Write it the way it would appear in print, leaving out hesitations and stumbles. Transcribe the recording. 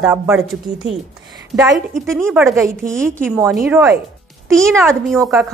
बढ़ चुकी थी। डाइट इतनी बढ़ गई थी कि मौनी रॉय 3 आदमियों का।